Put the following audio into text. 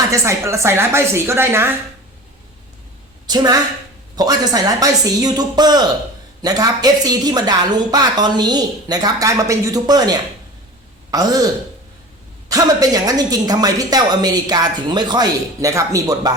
อาจจะใส่ร้ายป้ายสีก็ได้นะ ใช่ไหมผมอาจจะใส่ร้ายป้ายสียูทูบเบอร์นะครับ FC ที่มาด่าลุงป้าตอนนี้นะครับกลายมาเป็นยูทูบเบอร์เนี่ย เออ ถ้ามันเป็นอย่างนั้นจริงๆทำไมพี่แต้วอเมริกาถึงไม่ค่อยนะครับ มีบทบาท